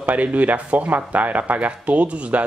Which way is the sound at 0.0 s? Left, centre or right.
Right.